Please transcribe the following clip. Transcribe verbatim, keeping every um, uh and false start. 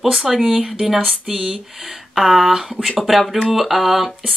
Poslední dynastií a už opravdu uh,